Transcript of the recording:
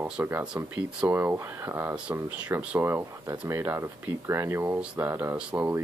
Also got some peat soil, some shrimp soil that's made out of peat granules that slowly